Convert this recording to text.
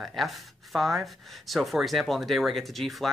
F5. So for example, on the day where I get to G flat,